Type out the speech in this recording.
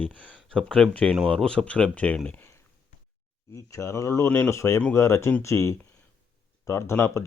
Subscribe చేయని వారు subscribe చేయండి. ఈ ఛానల్లో నేను స్వయముగా రచించి ప్రార్థనా.